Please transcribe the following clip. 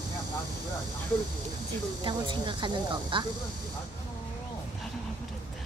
아직 있다고 생각하는 건가? 날아가 버렸다.